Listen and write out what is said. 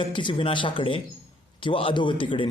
नक्कीच विनाशाकडे किंवा अधोगतीकडे.